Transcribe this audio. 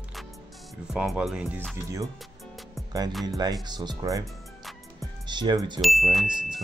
If you found value in this video, kindly like, subscribe, share with your friends. It